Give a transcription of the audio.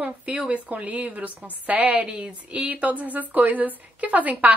Com filmes, com livros, com séries e todas essas coisas que fazem parte.